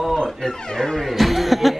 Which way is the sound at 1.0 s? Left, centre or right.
Centre.